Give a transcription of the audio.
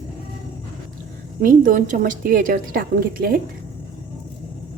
मी 2 चम्मच तीळ याच्यावरती टाकून घेतले आहेत.